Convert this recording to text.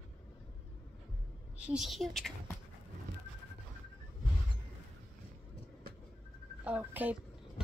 She's huge. Okay.